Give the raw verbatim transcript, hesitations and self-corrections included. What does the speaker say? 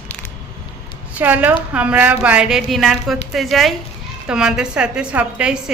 চলো আমরা বাইরে ডিনার করতে যাই, তোমাদের সাথে সবটাই।